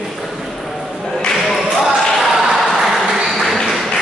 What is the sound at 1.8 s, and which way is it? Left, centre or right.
Ping, centre.